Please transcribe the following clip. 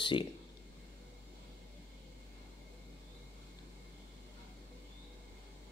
Sì.